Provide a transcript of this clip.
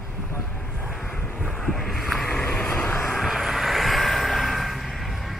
(no speech)